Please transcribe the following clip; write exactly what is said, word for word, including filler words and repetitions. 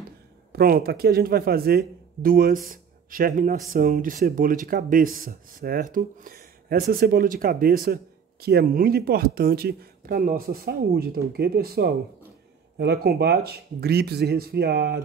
Pronto, aqui a gente vai fazer duas germinação de cebola de cabeça, certo? Essa cebola de cabeça que é muito importante para a nossa saúde, tá ok, pessoal? Ela combate gripes e resfriados.